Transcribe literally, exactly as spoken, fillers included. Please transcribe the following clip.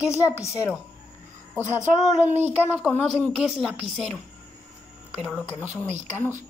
¿Qué es lapicero? O sea, solo los mexicanos conocen qué es lapicero. Pero los que no son mexicanos.